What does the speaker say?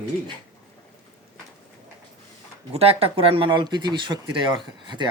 গোটা একটা কোরআন মানে অল পৃথিবীর শক্তিটাই ওর হাতে।